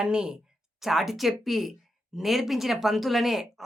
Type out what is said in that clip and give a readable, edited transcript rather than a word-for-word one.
చాటి చెప్పి నేర్పించిన పంతులనే.